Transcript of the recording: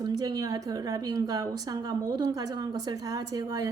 점쟁이와 드라빔과 우상과 모든 가증한 것을 다 제거하여.